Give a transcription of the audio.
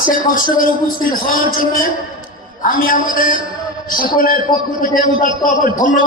আজকে কষ্ট করে উপস্থিত হওয়ার জন্য আমি আমাদের সকলের পক্ষ থেকে উদাত্ত ধন্যবাদ।